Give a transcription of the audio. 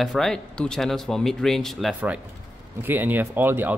Left right, two channels for mid-range, left right. Okay, and you have all the